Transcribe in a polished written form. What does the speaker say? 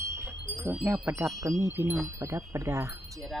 เครื่องแนวประดับก็มีพี่น้อง ประดับประดา เสียด